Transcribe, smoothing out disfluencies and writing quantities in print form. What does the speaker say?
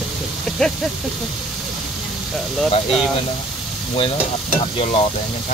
បើអ៊ីមិនមួយនោះអត់យកឡតទេខ្ញុំ។